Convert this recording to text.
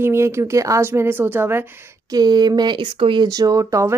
हुई है, क्योंकि आज मैंने सोचा हुआ है कि मैं इसको ये जो टॉवल।